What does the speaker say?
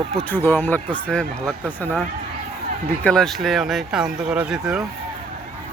প্রচুর গরম লাগতেছে, ভালো লাগতেছে না। বিকাল আসলে অনেক আনন্দ করা যেত।